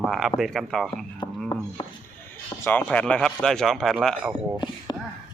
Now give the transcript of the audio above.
มาอัปเดตกันต่อ สองแผ่นแล้วครับ ได้สองแผ่นแล้วโอ้โห